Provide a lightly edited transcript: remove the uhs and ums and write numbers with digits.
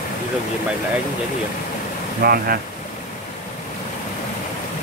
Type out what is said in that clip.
Đi rừng gì mày lại ăn vậy thiệt. Ngon ha.